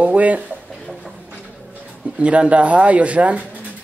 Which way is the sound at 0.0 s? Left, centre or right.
Right.